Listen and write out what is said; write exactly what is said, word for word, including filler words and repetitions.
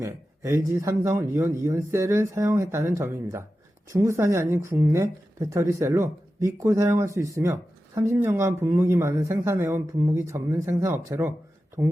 엘지, 삼성, 리온, 이온 셀을 사용했다는 점입니다. 중국산이 아닌 국내 배터리 셀로 믿고 사용할 수 있으며 삼십 년간 분무기만을 생산해온 분무기 전문 생산업체로.